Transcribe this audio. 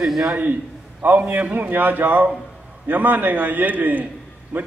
များ၏ အောင်မြင်မှုများကြောင့် မြန်မာနိုင်ငံရေးတွင် မ